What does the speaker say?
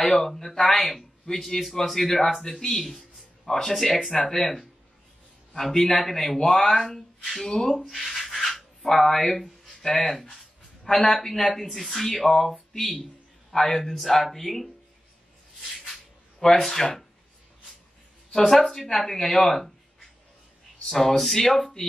Na time, which is considered as the t. O, siya si x natin. Ang t natin ay 1, 2, 5, 10. Hanapin natin si C of t ayon dun sa ating question. So, substitute natin ngayon. So, C of t